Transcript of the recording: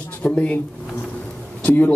For me to utilize.